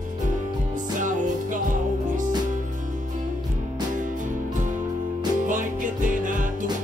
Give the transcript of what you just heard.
Sä oot kaunis, vaikket enää.